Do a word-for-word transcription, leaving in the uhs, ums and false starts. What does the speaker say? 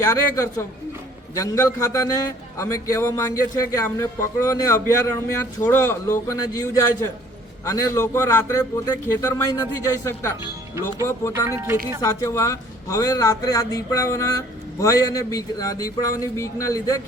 ક્યારે કરશો? જંગલ ખાતાને અમે કહેવા માંગીએ છીએ કે અમને પકડો અને અભયારણ્યમાં છોડો. લોકોના જીવ જાય છે અને લોકો રાત્રે પોતે ખેતરમાંય નથી જઈ શકતા. લોકો પોતાની ખેતી સાચવવા હવે રાત્રે આ દીપડાઓના ભય અને બીક, દીપડાઓની બીકના લીધે.